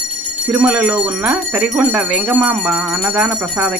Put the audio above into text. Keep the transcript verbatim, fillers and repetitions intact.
తిరుమలలో ఉన్న తరిగొండ వెంగమాంబ అన్నదాన ప్రసాద.